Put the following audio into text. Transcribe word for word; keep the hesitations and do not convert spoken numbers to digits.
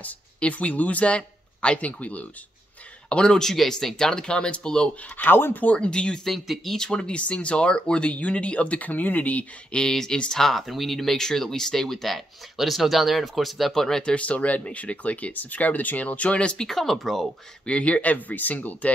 If we lose that, I think we lose. I wanna know what you guys think. Down in the comments below, how important do you think that each one of these things are, or the unity of the community is, is top, and we need to make sure that we stay with that? Let us know down there, and of course, if that button right there is still red, make sure to click it. Subscribe to the channel, join us, become a bro. We are here every single day.